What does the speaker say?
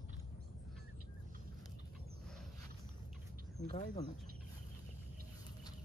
गाय कोणाची?